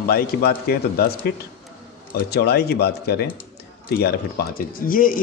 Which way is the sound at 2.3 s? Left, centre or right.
Left.